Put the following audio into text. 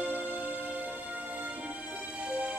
(no speech)